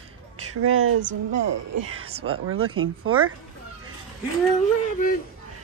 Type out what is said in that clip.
Tresemme is what we're looking for. Here, rabbit.